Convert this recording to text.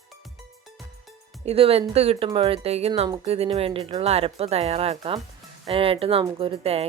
ഇത് വെന്ത് കിട്ടുമ്പോഴത്തേക്കും നമുക്ക് ഇതിന് വേണ്ടിയിട്ടുള്ള അരപ്പ് തയ്യാറാക്കാം. അതിനായിട്ട് നമുക്കൊരു തേങ്ങ.